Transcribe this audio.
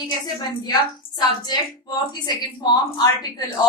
ये कैसे बन गया? सब्जेक्ट, वर्ब की second form, article.